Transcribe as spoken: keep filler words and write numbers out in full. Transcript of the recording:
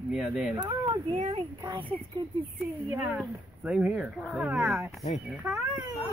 Yeah, Danny. Oh, Danny. Gosh, it's good to see you. Same here. Same here. Gosh. Hey. Hi.